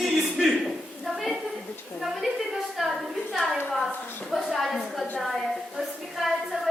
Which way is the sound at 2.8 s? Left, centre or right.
Centre.